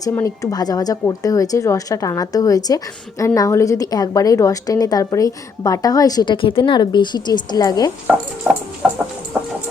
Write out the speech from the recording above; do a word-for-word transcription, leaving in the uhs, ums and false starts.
মানে একটু ভাজা ভাজা করতে হয়েছে, রসটা টানাতে হয়েছে। আর না হলে যদি একবারেই রস টেনে তারপরেই বাটা হয়, সেটা খেতে না আরও বেশি টেস্টি লাগে।